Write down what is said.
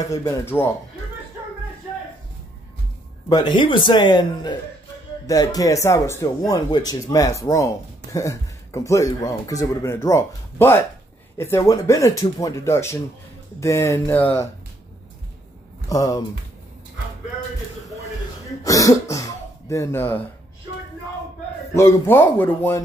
Likely been a draw. But he was saying that KSI was still won, which is math wrong. Completely wrong, because it would have been a draw. But if there wouldn't have been a 2-point deduction, then Logan Paul would have won.